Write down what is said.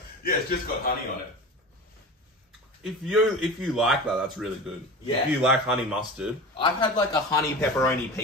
Yeah, it's just got honey on it. If you like that, that's really good. Yeah. If you like honey mustard. I've had like a honey pepperoni pizza.